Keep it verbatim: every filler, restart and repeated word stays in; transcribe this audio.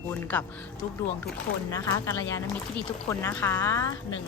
บุญกับลูกดวงทุกคนนะคะกัลยาณมิตรที่ดีทุกคนนะคะหนึ่ง